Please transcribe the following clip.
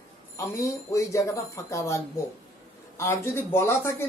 আমি ওই জায়গাটা ফাঁকা রাখবো। আর যদি বলা থাকে।